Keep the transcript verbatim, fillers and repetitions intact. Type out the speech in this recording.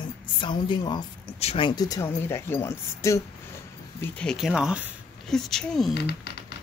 Sounding off, trying to tell me that he wants to be taken off his chain.